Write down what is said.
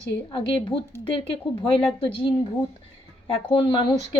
আগে ভূতদেরকে খুব ভয় লাগতো, জিন ভূত, এখন মানুষকে।